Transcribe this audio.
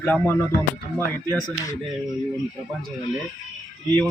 ಗ್ರಾಮ ಅನ್ನೋದು ಒಂದು ತುಂಬ ಇತಿಹಾಸನೇ ಇದೆ ಈ ಒಂದು ಪ್ರಪಂಚದಲ್ಲಿ. ಈ.